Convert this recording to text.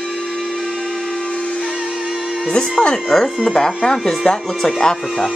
Is this planet Earth in the background? Because that looks like Africa.